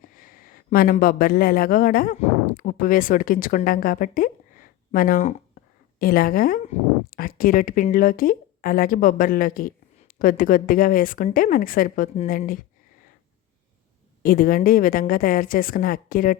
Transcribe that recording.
మనం బొబ్బర్లు ఎలాగో కూడా ఉప్పు వేసి ఉడికించుకుంటాం కాబట్టి మనం ఇలాగా అక్కి రొట్టె పిండిలోకి అలాగే బొబ్బర్లోకి కొద్ది కొద్దిగా వేసుకుంటే మనకి సరిపోతుందండి. ఇదిగోండి, ఈ విధంగా తయారు చేసుకున్న అక్కి రొట్టె.